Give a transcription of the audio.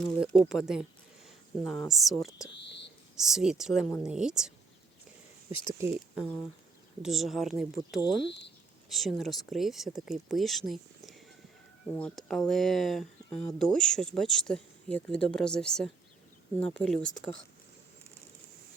Опади на сорт Sweet Lemonade. Ось такий дуже гарний бутон. Ще не розкрився, такий пишний. От, але дощ, ось бачите, як відобразився на пелюстках.